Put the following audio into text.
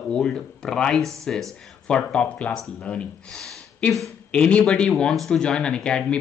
Old prices for top class learning. If anybody wants to join Unacademy.